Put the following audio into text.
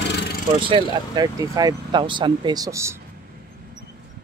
For sale at 35,000 pesos.